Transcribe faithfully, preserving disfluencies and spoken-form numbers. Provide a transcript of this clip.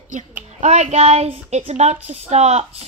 Yeah. Alright guys, it's about to start.